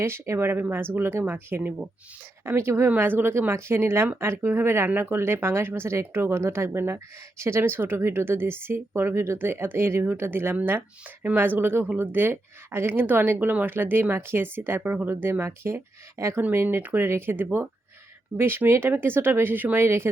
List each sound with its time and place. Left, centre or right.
0.0 s speech: right
16.4 s speech: right